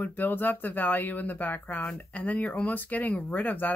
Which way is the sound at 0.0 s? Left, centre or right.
Left.